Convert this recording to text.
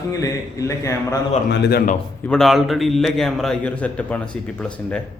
ഇല്ല ക്യാമറ എന്ന് പറഞ്ഞാൽ ഇതുണ്ടോ, ഇവിടെ ആൾറെഡി ഇല്ല ക്യാമറ. ഈ ഒരു സെറ്റപ്പാണ് CP പ്ലസിന്റെ.